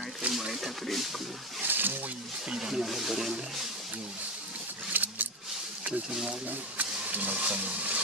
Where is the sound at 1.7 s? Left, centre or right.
Right.